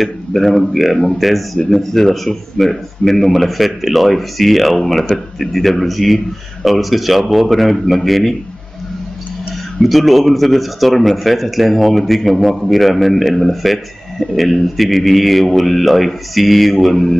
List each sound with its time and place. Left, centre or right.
0.0 s a man's voice: centre
9.8 s a man's voice: centre
16.7 s mantra: centre